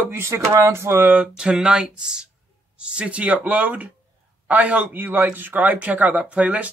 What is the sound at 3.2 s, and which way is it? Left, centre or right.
A man's voice, right.